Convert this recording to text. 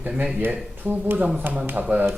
때문에 얘 to부정사만 잡아야.